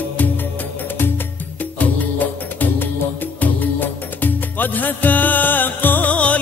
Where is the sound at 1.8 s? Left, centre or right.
Left.